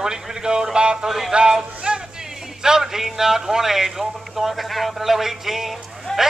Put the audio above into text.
Ready to go to about 30,000. 17 now 20, 20, 20, 20, 18.